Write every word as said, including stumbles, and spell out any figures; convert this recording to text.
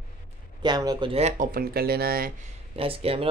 Camera को जो है ओपन कर लेना है। Guys camera.